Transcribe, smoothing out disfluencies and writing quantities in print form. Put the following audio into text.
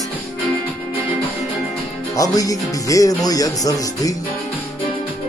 А ми їх б'ємо, як завжди.